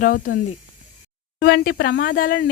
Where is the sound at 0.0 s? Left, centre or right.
Left.